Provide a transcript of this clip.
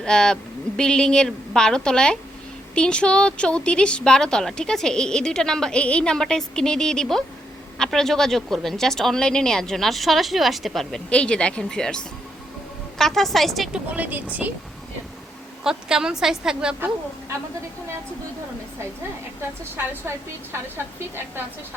বিল্ডিংয়ের 12 তলায়, 334 12 তলা, ঠিক আছে? এই দুইটা নাম্বার, এই নাম্বারটা স্ক্রিনে দিয়ে দিব, আপনারা যোগাযোগ করবেন জাস্ট অনলাইনে নেওয়ার জন্য, আর সরাসরিও আসতে পারবেন। এই যে দেখেন ভিউয়ার্স, কাঁথার সাইজটা একটু বলে দিচ্ছি, কত কেমন সাইজ থাকবে আপু? আমাদের এখানে আছে দুই ধরনের সাইজ, হ্যাঁ, একটা আছে 6.5 ফিট, 7.5 ফিট, একটা আছে।